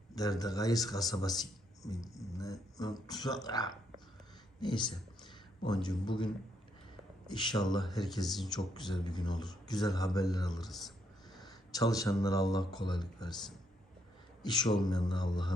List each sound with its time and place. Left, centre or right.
0.2 s a man's voice: centre
7.8 s speech: centre
8.4 s a man's voice: centre
10.5 s speech: centre
11.4 s speech: centre
14.4 s a man's voice: centre